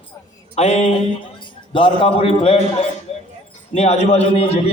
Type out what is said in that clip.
અહીં દ્વારકાપુરી ફ્લેટની આજુબાજુની જગ્યા.